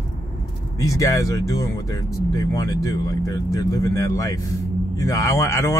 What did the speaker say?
These guys are doing what they want to do. Like they're living that life. You know, I don't.